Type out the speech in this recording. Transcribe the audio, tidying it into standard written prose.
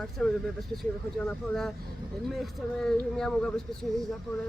Chcemy, żeby bezpiecznie wychodziła na pole. My chcemy, żebym ja mogła bezpiecznie wyjść na pole.